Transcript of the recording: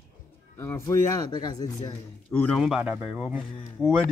Amafo yi ara bɛka sɛ tia yɛn. O na wɔn ba da bɛn wɔn. Wo.